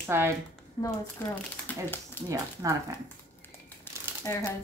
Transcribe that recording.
Side. No, it's gross. It's, yeah, not a fan.